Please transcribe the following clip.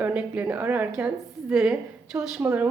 Örneklerini ararken sizlere çalışmalarımı